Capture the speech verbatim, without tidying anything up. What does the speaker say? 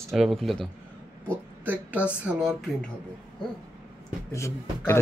এভাবে খুলে দাও। প্রত্যেকটা সালোয়ার প্রিন্ট হবে। হ্যাঁ, এটা।